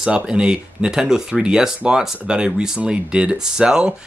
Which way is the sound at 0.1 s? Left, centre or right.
Centre.